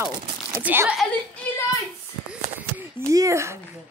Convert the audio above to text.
It's We got LED lights. Yeah.